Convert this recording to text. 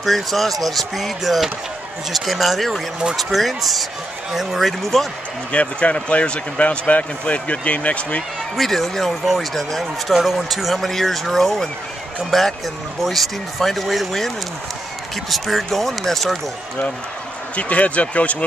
Experience on us, a lot of speed. We just came out here, we're getting more experience, and we're ready to move on. You have the kind of players that can bounce back and play a good game next week? We do. You know, we've always done that. We've started 0-2 how many years in a row and come back, and boys seem to find a way to win and keep the spirit going, and that's our goal. Well, keep the heads up, Coach.